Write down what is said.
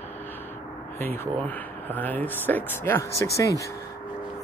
3, 4, 5, 6. Yeah, 16.